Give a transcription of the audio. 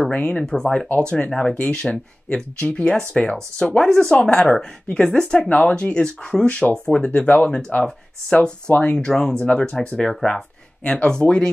Terrain and provide alternate navigation if GPS fails. So why does this all matter? Because this technology is crucial for the development of self-flying drones and other types of aircraft, and avoiding